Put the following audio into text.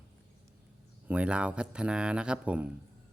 หวยลาวพัฒนานะครับผม